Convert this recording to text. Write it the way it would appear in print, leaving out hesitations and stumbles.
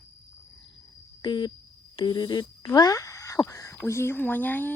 ตืดตืดตืดว้าว อุ้ยหัวใหญ่